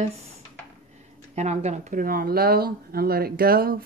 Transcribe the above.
And I'm going to put it on low and let it go.